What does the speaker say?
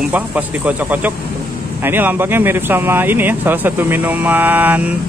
Sumpah pas dikocok-kocok. Nah, ini lambangnya mirip sama ini ya, salah satu minuman.